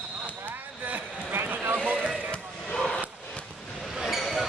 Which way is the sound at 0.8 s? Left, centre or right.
Right.